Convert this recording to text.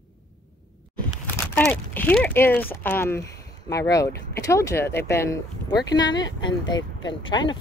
All right, here is my road. I told you they've been working on it and they've been trying to